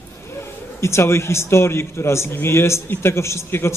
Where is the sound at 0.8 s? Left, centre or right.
Left.